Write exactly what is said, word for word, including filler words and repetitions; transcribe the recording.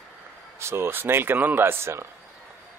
So snail కింద రాసాను.